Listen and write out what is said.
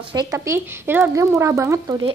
Fake, tapi itu harganya murah banget loh, Dek.